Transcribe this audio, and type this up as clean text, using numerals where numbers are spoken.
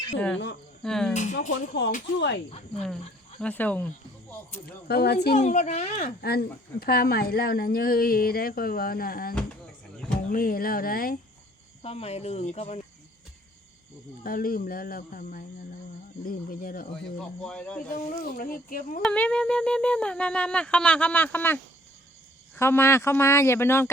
ถุงเนาะ เออ มาขนของช่วย มาส่ง เพราะว่าชิ้น ส่งแล้วนะ อันผ้าไหมเรานะเยอะเฮได้ค่อยเว้านะอันของเมเราได้ ผ้าไหมลืมกับอัน เราลืมแล้วเราผ้าไหมนะเราว่าลืมก็จะได้เอาเฮือ พี่ต้องลืมแล้วพี่เก็บมือ แม่แม่แม่แม่แม่มามามามาเข้ามาเข้ามาเข้ามา เข้ามาเข้ามาอย่าไปนอน